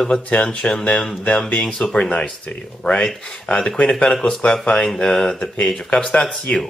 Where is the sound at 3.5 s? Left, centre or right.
Left.